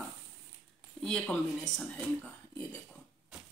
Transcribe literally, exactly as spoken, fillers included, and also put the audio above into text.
ये कॉम्बिनेशन है इनका, ये देखो।